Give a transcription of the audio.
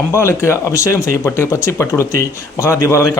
அம்பாளுக்கு அபிஷேகம் செய்யப்பட்டு பச்சை பட்டுடுத்தி மகா தீபாராதனை.